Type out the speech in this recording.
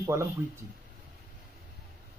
Column हुई थी।